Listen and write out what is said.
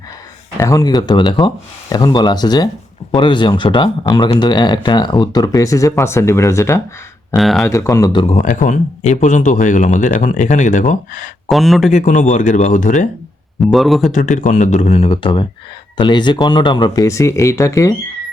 এখন কি করতে হবে দেখো, এখন বলা আছে যে পরের যে অংশটা আমরা কিন্তু একটা উত্তর পেয়েছি যে 5 সেন্টিমিটার, যেটা আয়তের কর্ণ দৈর্ঘ্য। এখন এই পর্যন্ত হয়ে গেল আমাদের। এখন এখানে কি দেখো, কর্ণটিকে কোনো বর্গের বাহু ধরে বর্গক্ষেত্রটির কর্ণের দৈর্ঘ্য নির্ণয় করতে হবে। তাহলে এই যে কর্ণটা আমরা পেয়েছি এইটাকে